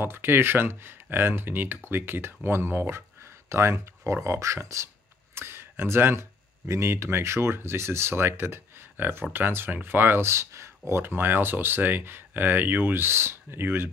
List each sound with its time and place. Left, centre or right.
0.0 s speech: right
5.3 s speech: right